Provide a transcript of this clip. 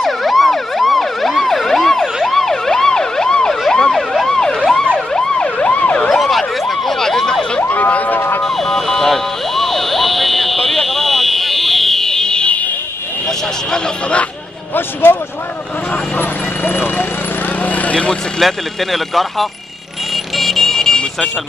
هو بعد اذنك، هو بعد اذنك عشان الطريق، بعد اذنك يا حاج. طيب. الطريق يا جماعة، خش على الشمال لو سمحت، خش جوه شوية لو سمحت. دي الموتوسيكلات اللي بتنقل الجرحى المستشفى.